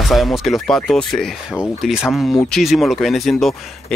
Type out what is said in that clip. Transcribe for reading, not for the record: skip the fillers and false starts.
Sabemos que los patos utilizan muchísimo lo que viene siendo